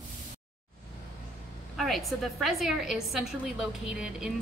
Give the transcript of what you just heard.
All right, so the Fresair is centrally located in